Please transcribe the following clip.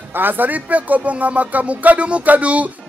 Azali mpe kobongamaka mukadu mukadu.